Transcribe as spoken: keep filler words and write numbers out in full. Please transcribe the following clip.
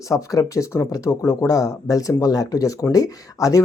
Subscribe చేసుకున్న ప్రతి ఒక్కరు కూడా బెల్ సింబల్ని యాక్టివ్ చేసుకోండి. అదే.